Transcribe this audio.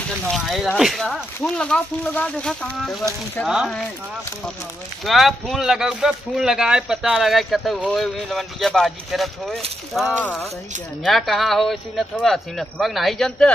नवाए रहत रहा। फोन लगाओ, फोन लगाओ, देखा कहाँ। तो पूछा हाँ? कहाँ है? हाँ, फोन लगाओ। का फोन लगाउबे, फोन लगाए, पता लगाए, कतौ होए, वही लवंडिया बाजी करत होए। हाँ। सही कहा। यहाँ कहाँ होए, सुनत हवा, सुनत हवा, नहीं जानते।